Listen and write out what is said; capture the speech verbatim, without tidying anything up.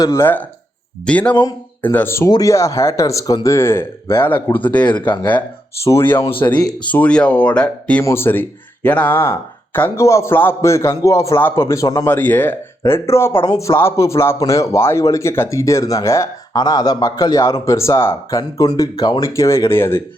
இல்லை, தினமும் இந்த சூர்யா ஹேட்டர்ஸ்க்கு வந்து வேலை கொடுத்துட்டே இருக்காங்க. சூர்யாவும் சரி, சூர்யாவோட டீமும் சரி. ஏன்னா கங்குவா ஃப்ளாப்பு, கங்குவா ஃப்ளாப் அப்படின்னு சொன்ன மாதிரியே ரெட்ரோ படமும் ஃப்ளாப்பு ஃப்ளாப்புன்னு வாய் வலிக்க கத்திக்கிட்டே இருந்தாங்க. ஆனால் அதை மக்கள் யாரும் பெருசாக கண் கொண்டு கவனிக்கவே கிடையாது.